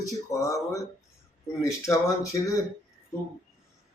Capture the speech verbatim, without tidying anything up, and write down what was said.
কড়া করে, খুব নিষ্ঠাবান ছেলে, খুব।